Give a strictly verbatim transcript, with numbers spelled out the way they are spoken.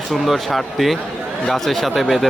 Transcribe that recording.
সুন্দর ষাঁড়টি গাছের সাথে বেঁধে।